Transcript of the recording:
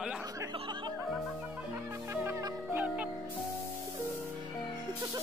Ala.